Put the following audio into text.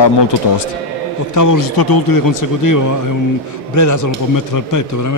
Molto tosta. Ottavo risultato utile consecutivo, è un Breda se lo può mettere al petto veramente.